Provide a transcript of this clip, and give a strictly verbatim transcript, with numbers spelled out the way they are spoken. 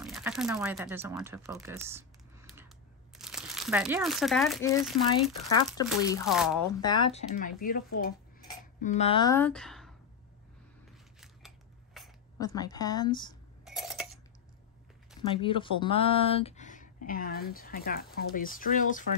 I don't know why that doesn't want to focus. But yeah, so that is my Craftibly haul. That and my beautiful mug with my pens. My beautiful mug. And I got all these drills for